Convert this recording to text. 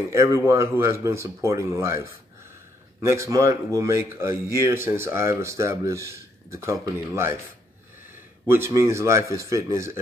Everyone who has been supporting Lyfe. Next month will make a year since I've established the company Lyfe, which means life is fitness.